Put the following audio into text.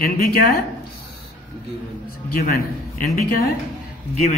NB क्या है? Given. NB क्या है? गिवन।